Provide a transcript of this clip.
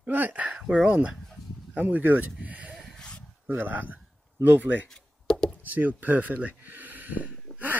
Right, we're on and we're good. Look at that. Lovely. Sealed perfectly.